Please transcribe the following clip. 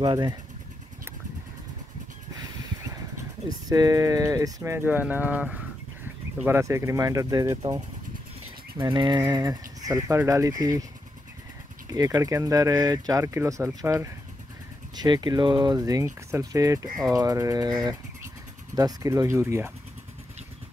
बाद है। इससे इसमें जो है ना दोबारा से एक रिमाइंडर दे देता हूँ। मैंने सल्फ़र डाली थी एकड़ के अंदर 4 kilo sulphur, 6 kilo zinc sulphate और 10 किलो यूरिया।